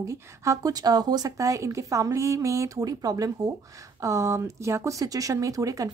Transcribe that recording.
हाँ, कुछ हो सकता है इनके फैमिली में थोड़ी प्रॉब्लम हो या कुछ सिचुएशन में थोड़े।